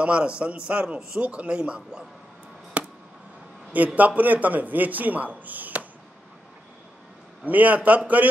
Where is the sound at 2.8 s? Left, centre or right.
Right.